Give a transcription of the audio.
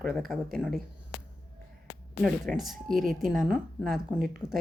ಕೊಡಬೇಕಾಗುತ್ತೆ. ನೋಡಿ ನೋಡಿ ಫ್ರೆಂಡ್ಸ್, ಈ ರೀತಿ ನಾನು ನಾದ್ಕೊಂಡು ಇಟ್ಕೋತಾ.